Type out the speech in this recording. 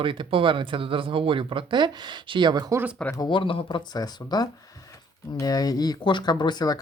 Повернеться до розговорів про те, що я виходжу з переговорного процесу. Да? І кошка бросила.